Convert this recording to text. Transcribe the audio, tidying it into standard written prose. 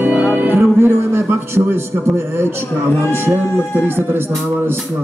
Kterou věnujeme Bakčovi z kapely Éčka a vám všem, který jste tady s náma dneska.